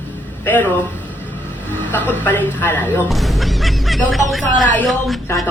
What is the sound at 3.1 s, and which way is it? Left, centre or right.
Music, centre.